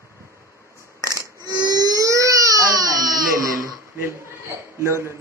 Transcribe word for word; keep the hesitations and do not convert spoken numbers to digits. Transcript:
अरे नहीं नहीं, ले ले ले ले लो लो।